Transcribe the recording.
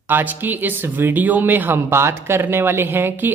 आज की इस वीडियो में हम बात करने वाले हैं कि